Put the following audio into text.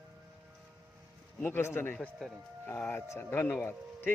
মুখস্থ নেই? মুখস্থ নেই। আচ্ছা, ধন্যবাদ। ঠিক।